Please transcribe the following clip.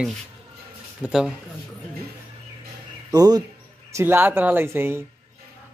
बताओ। वो चिल्लात रहल ऐसे ही।